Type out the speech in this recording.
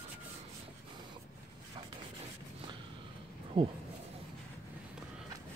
Oh.